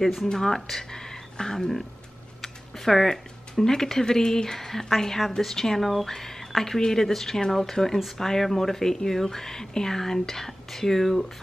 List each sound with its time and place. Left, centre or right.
0.0 s speech: centre
0.3 s speech: centre
0.6 s speech: centre
0.9 s a sound: left
2.4 s speech: centre